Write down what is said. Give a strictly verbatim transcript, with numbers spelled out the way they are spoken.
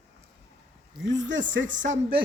Yüzde seksen beş.